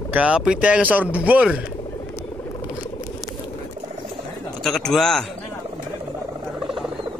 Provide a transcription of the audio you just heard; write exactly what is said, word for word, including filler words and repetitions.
Gapite ngesor dhuwur. Foto kedua.